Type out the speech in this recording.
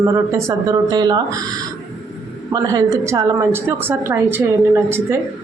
రొట్టె, సద్ద రొట్టె ఇలా మన హెల్త్కి చాలా మంచిది. ఒకసారి ట్రై చేయండి నచ్చితే.